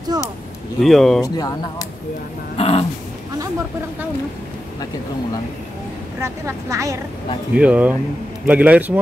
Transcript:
Jo. Iya. Dia anak kok. Anak umur pirang tahun, Mas? Lagi 3 wulan. Berarti lagi lahir. Lagi. Iya, lagi lahir semua.